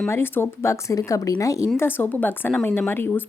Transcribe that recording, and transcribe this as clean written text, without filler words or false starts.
மாதிரி soap box இருக்குது அப்படின்னா இந்த சோப்பு பாக்ஸை நம்ம இந்த மாதிரி யூஸ்